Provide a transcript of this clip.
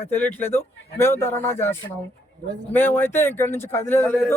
తెలియట్లేదు. మేము ధర్నా చేస్తున్నాము. మేమైతే ఇక్కడి నుంచి కదిలేదు లేదు.